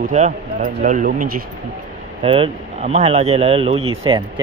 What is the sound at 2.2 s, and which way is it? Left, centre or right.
Speech, right.